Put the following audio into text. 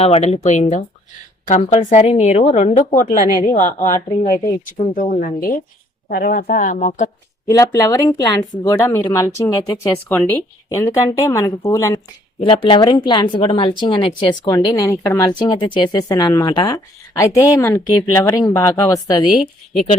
వడలిపోయిందో. Compulsory మీరు 2 పూటలు అనేది వాటరింగ్ అయితే ఇచ్చుకుంటూ ఉండండి. తర్వాత మొక్క ఇలా ఫ్లవరింగ్ ప్లాంట్స్ కూడా మీరు మల్చింగ్ అయితే చేసుకోండి. ఎందుకంటే మనకు పూలు ఇలా ఫ్లవరింగ్ ప్లాంట్స్ కూడా మల్చింగ్ అనేది చేసుకోండి. నేను ఇక్కడ మల్చింగ్ అయితే చేసేసాను అనమాట. అయితే మనకి ఫ్లవరింగ్ బాగా వస్తుంది. ఇక్కడ.